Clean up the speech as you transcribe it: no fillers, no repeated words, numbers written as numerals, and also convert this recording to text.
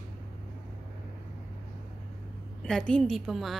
Dati hindi pa.